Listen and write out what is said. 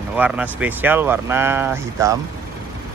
Warna spesial, warna hitam.